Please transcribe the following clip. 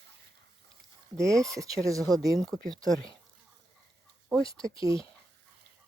Десь через годинку-півтори. Ось такий.